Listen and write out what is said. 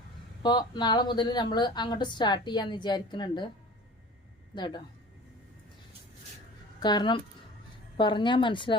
അപ്പോൾ നാളെ മുതൽ നമ്മൾ അങ്ങോട്ട് സ്റ്റാർട്ട് ചെയ്യാമെന്ന് വിചാരിക്കുന്നുണ്ട് കേട്ടോ. കാരണം പറഞ്ഞാൽ മനസ്സിലാവും.